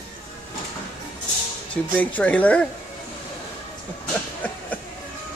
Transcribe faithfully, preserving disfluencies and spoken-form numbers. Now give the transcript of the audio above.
Too big trailer?